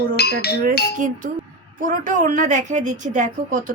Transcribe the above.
পুরোটা ড্রেস কিন্তু পুরোটা ওড়না দেখাই দিচ্ছি, দেখো কত।